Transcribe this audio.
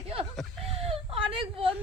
অনেক বন্ধু।